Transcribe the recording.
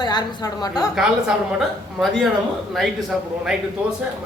யாருமே சாப்பிட மாட்டோம். காலைல சாப்பிட மாட்டோம், மதியானமும் நைட்டு சாப்பிடுவோம். நைட்டு தோசை.